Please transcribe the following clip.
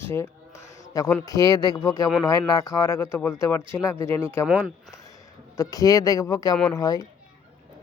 এখন খেয়ে দেখবো কেমন হয়, না খাওয়ার আগে তো বলতে পারছি না বিরিয়ানি কেমন, তো খেয়ে দেখবো কেমন হয়।